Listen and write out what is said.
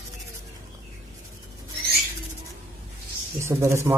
इसे ब्रश।